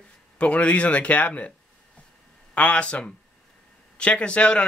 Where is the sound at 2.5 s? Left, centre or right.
Left.